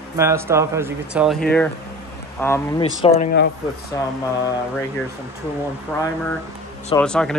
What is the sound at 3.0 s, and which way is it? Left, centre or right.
Speech, left.